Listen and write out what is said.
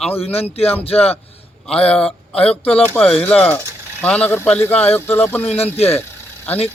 विनंती आमच्या आयुक्ताला पण, हिला महानगरपालिका आयुक्ताला पण विनंती आहे आणि.